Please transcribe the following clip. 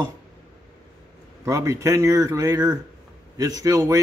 Probably 10 years later, it still weighs.